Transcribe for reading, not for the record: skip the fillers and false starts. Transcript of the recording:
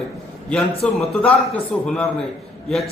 यांचं मतदान कसं होणार नाही याची.